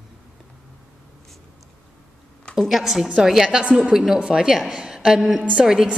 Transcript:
Oh, actually, sorry, yeah, that's 0.05, yeah. Sorry, the